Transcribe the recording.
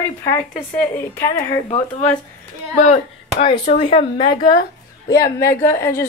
Already practiced it. It kind of hurt both of us. Yeah. But all right, so we have Mega. We have Mega and just.